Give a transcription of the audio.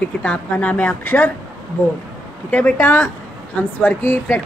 किताब का नाम है अक्षर बोध। ठीक है बेटा, हम स्वर की।